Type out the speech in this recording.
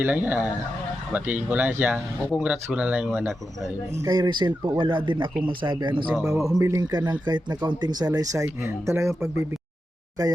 Lang niya, batiin ko lang siya. Kukongrats ko na lang yung anak ko. Kay Rizel po, wala din ako masabi. Ano, Oo. Bawa, humiling ka ng kahit na kaunting salaysay, talagang pagbibigay.